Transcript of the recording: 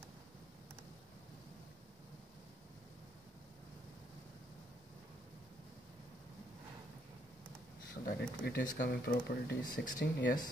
So that it is coming properly, 16, yes.